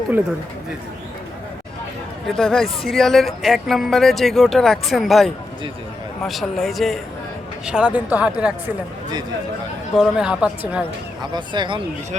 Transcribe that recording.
তুলে ধরি। জি জি। হৃদয় ভাই, সিরিয়ালের 1 নম্বরে যে গরুটা রাখছেন ভাই, জি জি ভাই। মার্শাল্লাহ, এই যে সারাদিন তো হাটে রাখছিলেন, জি জি জি ভাই। গরমে হাঁপাচ্ছে ভাই। হাঁপাচ্ছে এখন। বিষয়।